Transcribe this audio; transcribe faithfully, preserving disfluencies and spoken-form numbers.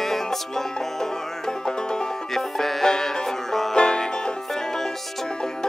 Will mourn if ever I prove false to you.